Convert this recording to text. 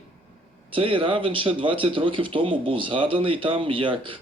Цей равин ще 20 років тому був згаданий там як.